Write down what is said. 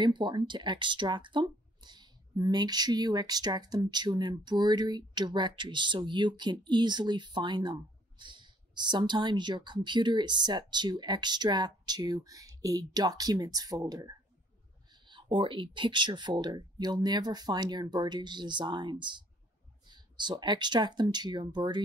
Important to extract them. Make sure you extract them to an embroidery directory so you can easily find them. Sometimes your computer is set to extract to a documents folder or a picture folder. You'll never find your embroidery designs. So extract them to your embroidery.